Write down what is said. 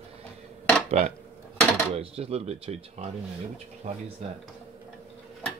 But it works. Just a little bit too tight in there. Which plug is that?